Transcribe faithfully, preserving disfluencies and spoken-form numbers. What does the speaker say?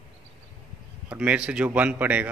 और मेरे से जो बन पड़ेगा।